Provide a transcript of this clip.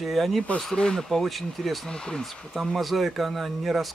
И они построены по очень интересному принципу. Там мозаика, она не